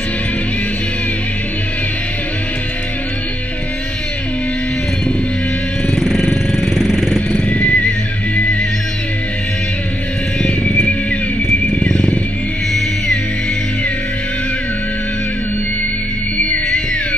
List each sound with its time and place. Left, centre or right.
5.9 s music: centre
6.7 s vehicle: centre
7.4 s music: left
11.9 s wild animals: left